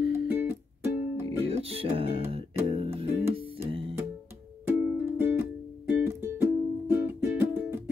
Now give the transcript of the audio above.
You tried everything.